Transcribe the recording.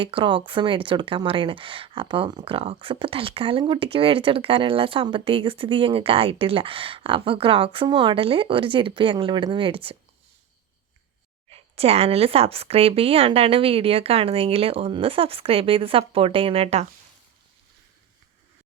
Crocs മേടിച്ചു കൊടുക്കാൻ പറയണത്. അപ്പം ക്രോക്സ് ഇപ്പോൾ തൽക്കാലം കുട്ടിക്ക് മേടിച്ചു കൊടുക്കാനുള്ള സാമ്പത്തിക സ്ഥിതി ഞങ്ങൾക്ക് ആയിട്ടില്ല. അപ്പോൾ ക്രോക്സ് മോഡൽ ഒരു ചെരുപ്പ് ഞങ്ങൾ ഇവിടുന്ന് മേടിച്ചു. ചാനൽ സബ്സ്ക്രൈബ് ചെയ്യാണ്ടാണ് വീഡിയോ കാണുന്നതെങ്കിൽ ഒന്ന് സബ്സ്ക്രൈബ് ചെയ്ത് സപ്പോർട്ട് ചെയ്യണം കേട്ടോ.